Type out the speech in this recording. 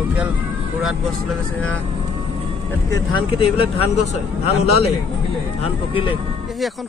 Local পুৰাত গছ লগাইছে। ইয়াতকে ধান খেতি, এইবিলাক ধান গছ হয়, ধান ওলালে, ধান পকিলে। সেই এখন।